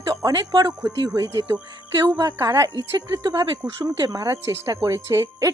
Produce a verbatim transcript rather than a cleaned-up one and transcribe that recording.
অনেক বড় ক্ষতি হয়ে যেত। কেউ বা কারা ইচ্ছাকৃতভাবে কুসুমকে মারার চেষ্টা করেছে।